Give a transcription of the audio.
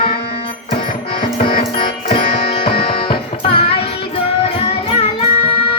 पायी जोरल्याला.